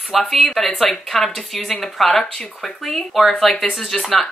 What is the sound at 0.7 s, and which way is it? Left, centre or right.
Speech, centre.